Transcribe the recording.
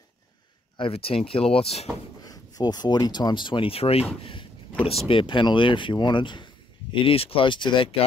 Over 10 kilowatts, 440 times 23. Put a spare panel there if you wanted. It is close to that.